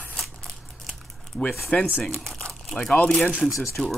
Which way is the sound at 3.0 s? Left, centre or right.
Left.